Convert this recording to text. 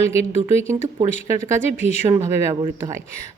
Colgate দুটোই কিন্তু পরিষ্কার কাজে ভীষণভাবে ব্যবহৃত হয়।